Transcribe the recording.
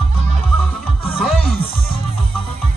6.